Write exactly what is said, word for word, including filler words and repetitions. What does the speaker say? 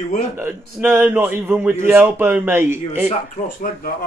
You were? No, no, not even with the You were elbow, mate. It- You were sat cross-legged like that.